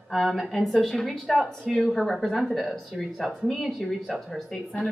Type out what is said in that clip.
And so she reached out to her representatives. She reached out to me and she reached out to her state senator.